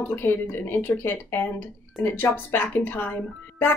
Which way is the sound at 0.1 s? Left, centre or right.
Left.